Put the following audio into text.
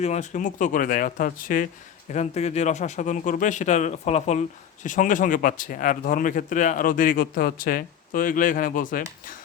মানুষকে মুক্ত করে দেয়, অর্থাৎ সে এখান থেকে যে রসাস্বাদন করবে সেটার ফলাফল সে সঙ্গে সঙ্গে পাচ্ছে, আর ধর্মের ক্ষেত্রে আরও দেরি করতে হচ্ছে। তো এগুলো এখানে বলছে।